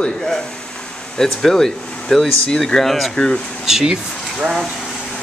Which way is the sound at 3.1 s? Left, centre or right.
Centre.